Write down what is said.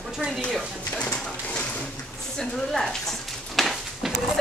We're turning to you. Stand to the left.